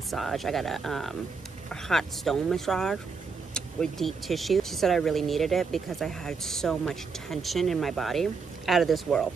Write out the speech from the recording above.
Massage. I got a hot stone massage with deep tissue. She said I really needed it because I had so much tension in my body out of this world.